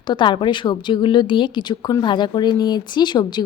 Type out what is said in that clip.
তো তারপরে সবজিগুলো দিয়ে কিছুক্ষণ ভাজা করে নিয়েছি। সবজি।